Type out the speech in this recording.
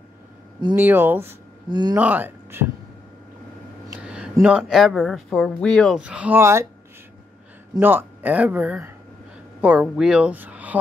kneels not. Not ever for wheels hot, not ever for wheels hot.